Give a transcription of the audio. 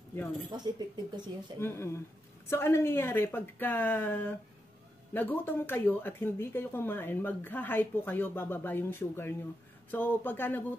Yun. Mas effective kasi yun sa iyo. So, anong nangyayari? Pagka nagutom kayo at hindi kayo kumain, magha-high po kayo, bababa yung sugar nyo. So, pagka nagutom